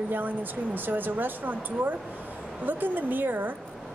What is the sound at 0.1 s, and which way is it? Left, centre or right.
A woman's voice, right.